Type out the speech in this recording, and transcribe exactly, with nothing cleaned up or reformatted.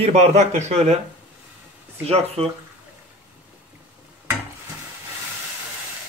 Bir bardak da şöyle sıcak su.